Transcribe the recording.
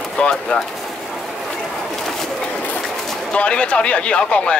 大来，大你欲走，你也去晓讲咧。